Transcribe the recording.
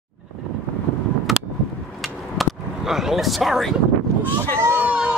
Oh, sorry. Oh, shit.